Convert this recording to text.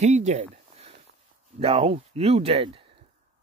He did. No, you did.